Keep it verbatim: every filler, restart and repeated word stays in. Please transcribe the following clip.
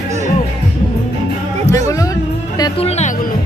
এগুলো তেঁতুল না, এগুলো।